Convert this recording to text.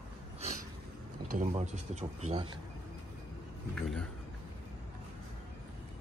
Otelin bahçesi de çok güzel. Böyle.